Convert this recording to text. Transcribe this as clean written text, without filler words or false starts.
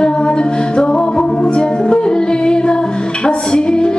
То будет былина, о силе.